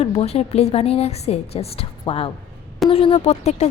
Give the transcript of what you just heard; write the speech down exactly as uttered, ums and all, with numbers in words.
বসার প্লেস বানিয়ে রাখছে, জাস্ট ওয়াও। সুন্দর সুন্দর প্রত্যেকটা।